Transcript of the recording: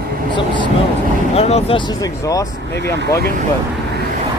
Something smells. I don't know if that's just exhaust. Maybe I'm bugging, but.